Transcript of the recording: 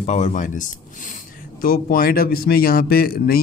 Power minus. तो point अब इसमें यहाँ पे नहीं।